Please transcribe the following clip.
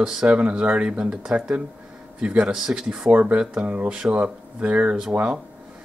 7 has already been detected. If you've got a 64-bit, then it'll show up there as well.